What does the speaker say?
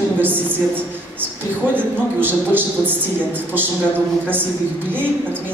Университет приходят многие уже больше 20 лет. В прошлом году мы красивый юбилей отметили.